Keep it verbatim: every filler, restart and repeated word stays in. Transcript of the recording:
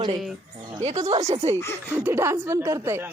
आहे. एकच वर्षाचं आहे, पण ते डान्स पण करताय.